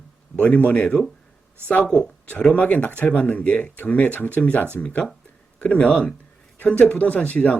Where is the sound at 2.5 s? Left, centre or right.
Left.